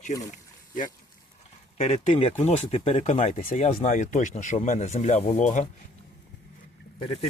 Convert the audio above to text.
Чином, перед тим, як вносити, переконайтеся, я знаю точно, що в мене земля волога. Перед тим,